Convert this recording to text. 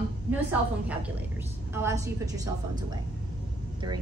No cell phone calculators. I'll ask you to put your cell phones away during